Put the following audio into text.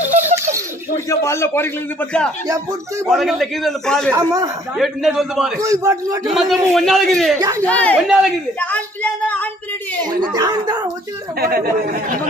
குடிச்ச பால்ல குறைக்கல இருந்து பாத்தியா? குறைக்கல கீது அந்த பால். ஆமா. என்ன சொல்லுது பாரு. தூய் போட்டு நோட்டு. மொத்தமும் ஒன்னாலுக்குது. ஒன்னாலுக்குது. ஆண் பிள்ளையா இருந்தாலும் ஆண் பிள்ளடி. தான் தான் ஒத்துக்கிறேன்.